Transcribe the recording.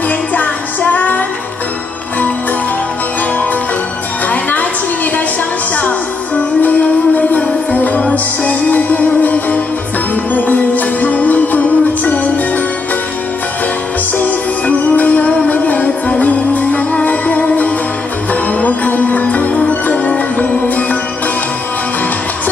点掌声！来，拿起你的双手。幸福有没有在我身边？怎么一直看不见？幸福有没有在你那边？让我看看他的脸。